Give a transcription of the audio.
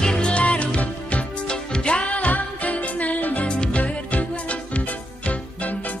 Larut dalam kenangan berdua.